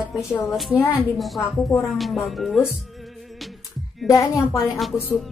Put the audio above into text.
Facial washnya di muka aku kurang bagus. Dan yang paling aku suka